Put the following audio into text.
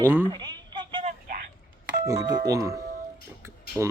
On, 여기도 on, on.